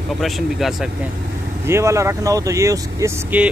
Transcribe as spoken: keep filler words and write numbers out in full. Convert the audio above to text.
Operation भी कर सकते हैं। ये वाला रखना हो तो ये उस इसके।